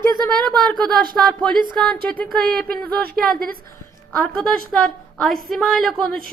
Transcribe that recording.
Herkese merhaba arkadaşlar. Polis Kaan Çetinkaya, hepiniz hoş geldiniz. Arkadaşlar, Aysima ile konuşuyoruz.